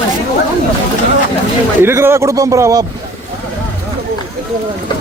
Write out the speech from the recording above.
இருக்கிறதா கொடுப்போம் ப்ரா. வா.